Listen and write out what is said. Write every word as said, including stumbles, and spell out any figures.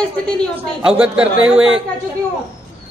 स्थिति नहीं होती। अवगत करते हुए। कह चुकी हूँ।